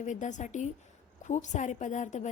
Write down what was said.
नैवेद्यासाठी खूप सारे पदार्थ.